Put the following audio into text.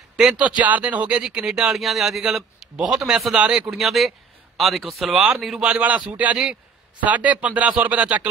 3 توں 4 دن ہو گئے جی۔ کینیڈا والیاں دے اج کل بہت میسج آ رہے کڑیاں دے۔ آ دیکھو، سلوار نیرو باجوہ والا سوٹ آ جی، 1550 روپے دا چک۔